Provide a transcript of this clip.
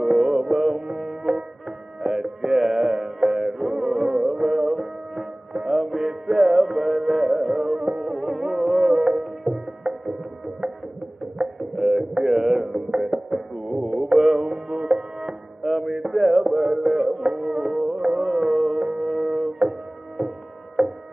రూపంబు అత్యంత రూపం అమిత బలము అత్యంత రూపంబు అమిత బలము.